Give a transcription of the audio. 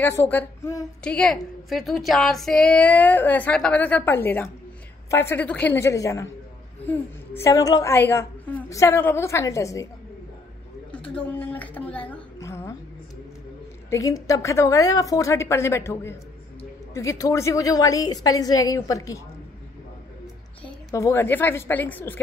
सोकर, ठीक है। फिर तू 4 से 5:30 बजे तक पढ़ लेना, 5:30 तू खेलने चले जाना, 7 o'clock आएगा, 7 o'clock तो फाइनल टेस्ट देगा। तो 2 मिनट में खत्म हो जाएगा। हाँ, लेकिन तब खत्म होगा जब आप 4:30 पढ़ने बैठोगे, क्योंकि थोड़ी सी वो जो वाली स्पेलिंग्स रह गई ऊपर की, तो वो कर दिया 5 स्पेलिंग्स उसके।